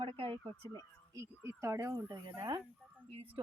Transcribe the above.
గుమ్మడికాయకి వచ్చింది ఈ తొడ ఉంటుంది కదా, ఈ.